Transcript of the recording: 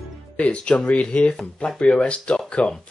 It's John Reed here from BlackberryOS.com.